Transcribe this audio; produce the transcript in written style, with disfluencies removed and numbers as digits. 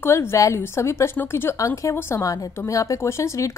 Equal value, सभी प्रश्नों की जो अंक है वो समान है। तो मैं यहाँ पे क्वेश्चंस रीड।